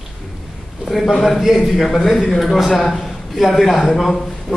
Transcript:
Potrei parlare di etica, ma l'etica è una cosa bilaterale, no?